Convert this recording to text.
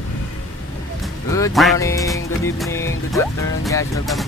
Good morning, good evening, good afternoon guys. Welcome.